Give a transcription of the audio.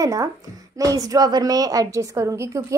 है ना, मैं इस ड्रॉवर में एडजस्ट करूँगी, क्योंकि।